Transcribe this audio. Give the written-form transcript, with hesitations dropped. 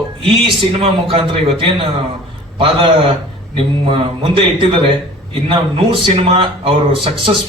ಈ ಸಿನಿಮಾ ಮುಖಾಂತರ ಇವತ್ತೇನು ಪಾದ ನಿಮ್ಮ ಮುಂದೆ ಇಟ್ಟಿದ್ದಾರೆ, ಇನ್ನ 100 ಸಿನಿಮಾ ಅವರು ಸಕ್ಸಸ್.